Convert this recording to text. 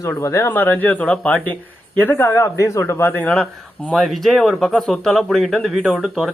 சொல்லிட்டு பார்த்தீங்கன்னா நம்ம ரஞ்சிதத்தோட பாட்டி. எதுக்காக அப்படின்னு சொல்லிட்டு பார்த்தீங்கன்னா விஜய் ஒரு பக்கம் சொத்தெல்லாம் பிடிங்கிட்டு அந்த வீட்டை விட்டு.